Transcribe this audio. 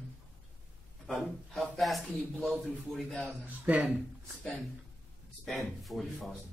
Pardon? How fast can you blow through 40,000? Spend. Spend. Spend 40,000.